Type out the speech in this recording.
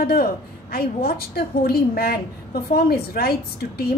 Mother, I watched the holy man perform his rites to tame.